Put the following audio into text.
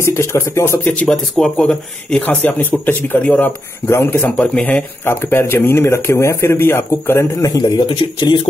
से टेस्ट कर सकते हैं। और सबसे अच्छी बात, इसको आपको अगर एक हाथ से आपने इसको टच भी कर दिया और आप ग्राउंड के संपर्क में हैं, आपके पैर जमीन में रखे हुए हैं, फिर भी आपको करंट नहीं लगेगा। तो चलिए इसको।